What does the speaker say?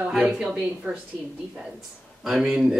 How do you feel being first team defense? I mean,